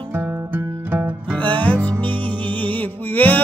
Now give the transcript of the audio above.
Ask me if we